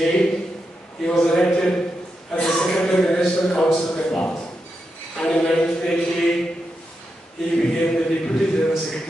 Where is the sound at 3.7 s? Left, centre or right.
Left.